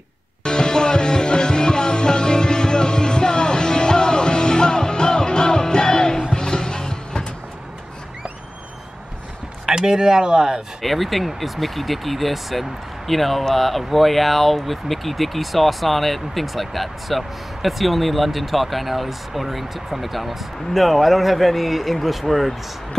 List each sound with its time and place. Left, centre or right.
0.4 s music: centre
9.7 s speech: centre
10.8 s speech: centre